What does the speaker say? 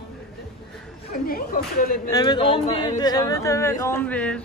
Ne? Kontrol etmedim Evet, galiba. 11'di. Evet, 11.